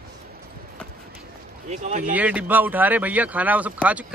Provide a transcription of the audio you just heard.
तो ये डिब्बा उठा रहे भैया, खाना वो सब खा चुके।